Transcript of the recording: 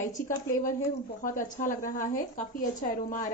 इलायची का फ्लेवर है वो बहुत अच्छा लग रहा है, काफ़ी अच्छा एरोमा आ रहा है।